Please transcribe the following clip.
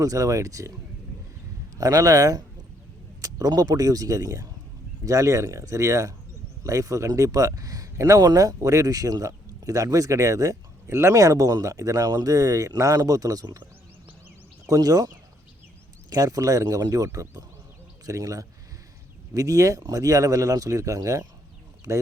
செலவாயிடுச்சு. அதனால் ரொம்ப போட்டு யோசிக்காதீங்க, ஜாலியாக இருங்க, சரியா? லைஃபு கண்டிப்பாக என்ன ஒன்று, ஒரே ஒரு விஷயந்தான், இது அட்வைஸ் கிடையாது, எல்லாமே அனுபவம் தான். இதை நான் அனுபவத்தில் சொல்கிறேன். கொஞ்சம் கேர்ஃபுல்லாக இருங்க வண்டி ஓட்டுறப்போ, சரிங்களா? விதியை மதியால் வெல்லலாம்னு சொல்லியிருக்காங்க. தயவு.